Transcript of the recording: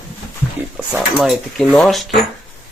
Такий пасан має такі ножки.